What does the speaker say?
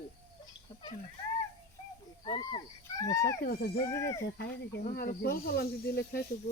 ফল খাবো। প্রতি বছর জরুরি খাই দিকে। ফল ফলান্তি দিলে খাইতে।